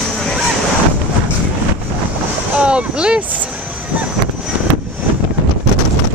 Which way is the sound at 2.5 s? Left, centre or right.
Right.